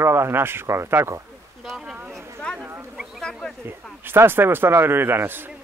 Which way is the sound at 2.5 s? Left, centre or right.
Centre.